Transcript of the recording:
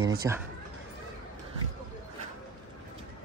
Nhìn thấy chưa?